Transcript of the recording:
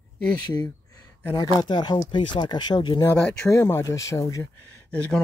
issue, and I got that whole piece like I showed you. Now that trim I just showed you is going